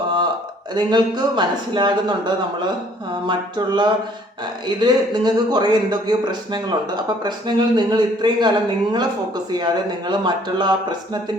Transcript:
നിങ്ങൾക്ക് മനസ്സിലാകുന്നുണ്ട്, നമ്മൾ മറ്റുള്ള ഇതിൽ നിങ്ങൾക്ക് കുറേ എന്തൊക്കെയോ പ്രശ്നങ്ങളുണ്ട്. അപ്പോൾ പ്രശ്നങ്ങൾ നിങ്ങൾ ഇത്രയും കാലം നിങ്ങളെ ഫോക്കസ് ചെയ്യാതെ നിങ്ങൾ മറ്റുള്ള ആ പ്രശ്നത്തിന്റെ